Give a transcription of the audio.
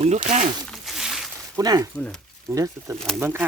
มึงดูค่ะ พูดน่ะ พุ่นน่ะ เดี๋ยวสุดท้ายเบิ่งค่ะ